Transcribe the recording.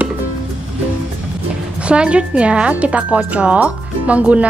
Selanjutnya kita kocok menggunakan